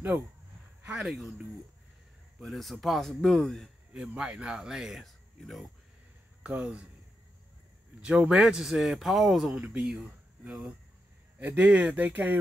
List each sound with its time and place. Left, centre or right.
0.8 s speech: centre
2.4 s speech: centre
3.9 s speech: centre
6.4 s speech: centre
8.0 s speech: centre
11.3 s speech: centre